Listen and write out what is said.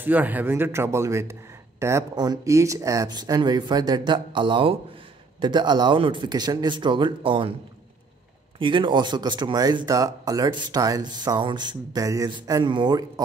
You are having the trouble with. Tap on each apps and verify that the allow notification is toggled on. You can also customize the alert style, sounds, badges and more.